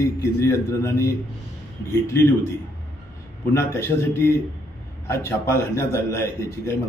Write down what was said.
केंद्रीय यंत्रणांनी घेतलेली होती. पुन्हा कशासाठी हा छापा घालण्यात आलेला आहे याची काही मला.